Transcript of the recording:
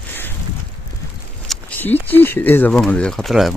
Sichi, e jaba male khatra.